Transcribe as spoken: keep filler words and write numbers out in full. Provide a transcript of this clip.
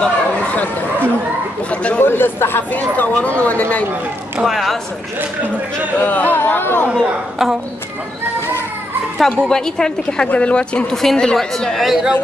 مشدد. كل الصحفيين صوروني وأنا نايمة. اهو. طب وبقية عيلتك يا حاجة دلوقتي انتوا فين دلوقتي؟